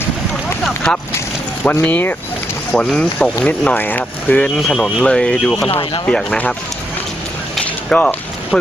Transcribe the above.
ครับ วันนี้ฝนตกนิดหน่อยครับ พื้นถนนเลยดูค่อนข้างเปียกนะครับ ก็เพิ่ง